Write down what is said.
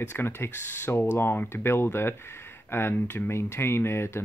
It's gonna take so long to build it and to maintain it.